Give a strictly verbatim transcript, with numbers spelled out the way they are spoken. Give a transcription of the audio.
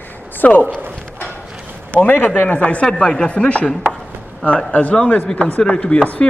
So omega then, as I said, by definition, uh, as long as we consider it to be a sphere,